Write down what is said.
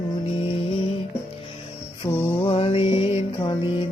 นี้ ฟูอลีนคอลีน